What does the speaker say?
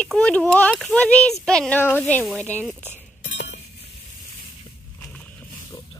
Would work for these, but no, they wouldn't.